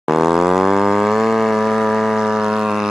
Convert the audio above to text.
(no speech)